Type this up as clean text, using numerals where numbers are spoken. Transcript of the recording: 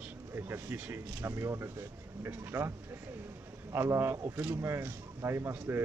Έχει αρχίσει να μειώνεται αισθητά, αλλά οφείλουμε να είμαστε.